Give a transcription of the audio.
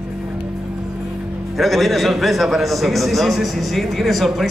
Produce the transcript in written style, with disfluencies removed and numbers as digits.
Creo que tiene sorpresa para nosotros, ¿no? Sí, tiene sorpresa.